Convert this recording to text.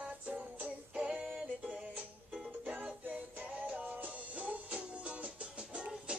Doing anything, nothing at all.